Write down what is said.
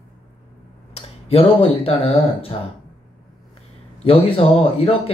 여러분 일단은 자, 여기서 이렇게.